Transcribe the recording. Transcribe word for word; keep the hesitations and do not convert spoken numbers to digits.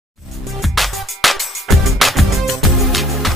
(no speech)